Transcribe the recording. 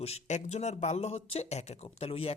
একজনের বাড়লো হচ্ছে 1 একক, তাহলে ওই 1।